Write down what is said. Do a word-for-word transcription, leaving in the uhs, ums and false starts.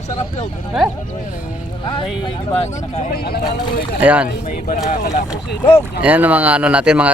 May iba kinakain. Ayan. May iba nakakalako. Ayan ang mga ano natin, mga.